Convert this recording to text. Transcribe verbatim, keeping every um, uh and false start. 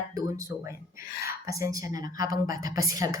Doon. So, ayan. Pasensya na lang. Habang bata pa sila.